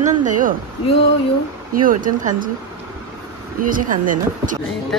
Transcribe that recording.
नि त यो। यो चाहिँ खान्छु, यो चाहिँ खाँदैन। यता।